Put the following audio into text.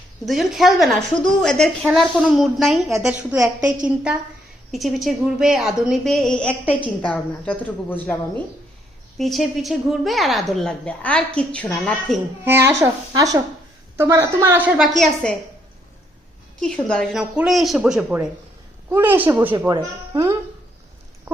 দুজন খেলবে না, শুধু এদের খেলার কোনো মুড নাই, এদের শুধু একটাই চিন্তা, পিছে পিছে ঘুরবে, আদর নিবে, এই একটাই চিন্তা ভাবনা যতটুকু বুঝলাম আমি। পিছে পিছে ঘুরবে আর আদর লাগবে, আর কিচ্ছু না, নাথিং। হ্যাঁ আসো আসো, তোমার তোমার আসার বাকি আছে। কি সুন্দর একজন কোলে এসে বসে পড়ে, কোলে এসে বসে পড়ে।